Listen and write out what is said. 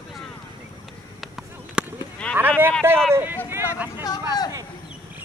আরামে একটাই হবে।